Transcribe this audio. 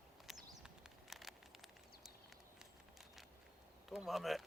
Tu mamy.